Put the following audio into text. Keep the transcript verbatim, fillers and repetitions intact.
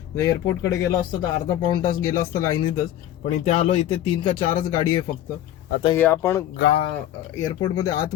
एअरपोर्टकडे गेलो असतो तर अर्धा पाऊण तास गेला असता लाईनीतच, पण इथे आलो, इथे तीन का चारच गाडी आहे फक्त. आता हे आपण गा एअरपोर्टमध्ये आत.